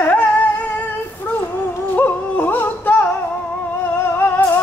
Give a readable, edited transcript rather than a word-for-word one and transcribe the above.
El fruto.